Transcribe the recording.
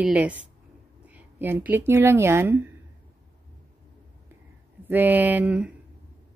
List. Yan, click nyo lang yan. Then,